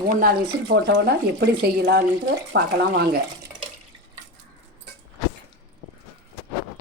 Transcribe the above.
3-4 whistle போட்டோன்னா எப்படி செய்யலான்ட்டு பார்க்கலாம் வாங்க.